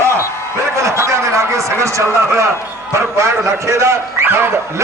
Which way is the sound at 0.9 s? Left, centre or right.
Right.